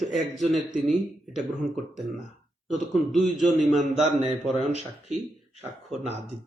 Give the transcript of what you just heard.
একজনের তিনি এটা গ্রহণ করতেন না, যতক্ষণ দুইজন ইমানদার ন্যায়পরায়ণ সাক্ষ্য না।